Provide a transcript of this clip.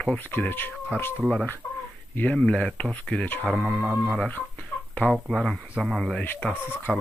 Toz kireç karıştırılarak yemle toz kireç harmanlanarak tavukların zamanla iştahsız.